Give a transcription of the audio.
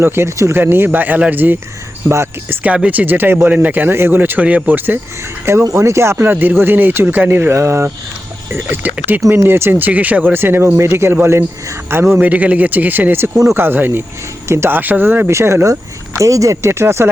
লোকের চুলকানি বা অ্যালার্জি বা স্ক্যাবিস যেটাই বলেন না কেন, এগুলো ছড়িয়ে পড়ছে। এবং অনেকে আপনারা দীর্ঘদিন এই চুলকানির ট্রিটমেন্ট নিয়েছেন, চিকিৎসা করেছেন এবং মেডিকেল বলেন, আমিও মেডিকেলে গিয়ে চিকিৎসা নিয়েছি, কোনো কাজ হয়নি। কিন্তু আশ্চর্যজনক বিষয় হলো এই যে টেট্রাসল।